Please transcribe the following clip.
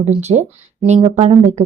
முடிஞ்சு நீங்கள் பணம் வைக்க.